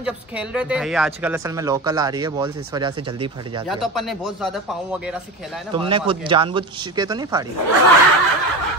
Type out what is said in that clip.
जब खेल रहे थे। भाई आजकल असल में लोकल आ रही है बॉल्स, इस वजह से जल्दी फट जाती है। या तो अपन ने बहुत ज्यादा पाँव वगैरह से खेला है ना, तुमने खुद जानबूझ के तो नहीं फाड़ी?